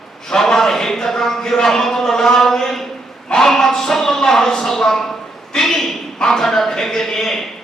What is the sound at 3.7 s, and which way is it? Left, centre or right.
A man's voice, centre.